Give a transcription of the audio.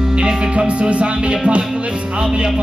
And if it comes to a zombie apocalypse, I'll be up.